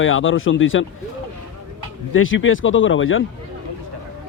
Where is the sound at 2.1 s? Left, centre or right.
Left.